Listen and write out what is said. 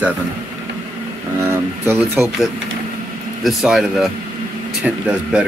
7. So let's hope that this side of the tent does better.